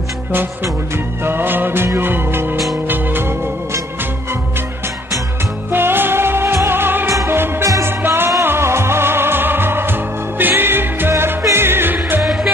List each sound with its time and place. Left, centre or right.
0.9 s music: right
5.7 s music: right
12.2 s music: centre